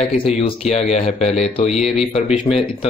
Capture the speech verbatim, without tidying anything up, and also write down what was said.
कि इसे यूज़ किया गया है पहले, तो ये रिफर्बिश में इतना।